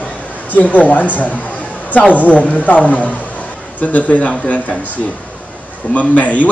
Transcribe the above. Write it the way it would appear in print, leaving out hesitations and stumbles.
建构完成，造福我们的稻农。真的非常非常感谢我们每一位。